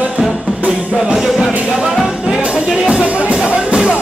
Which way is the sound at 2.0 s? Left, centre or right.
Centre.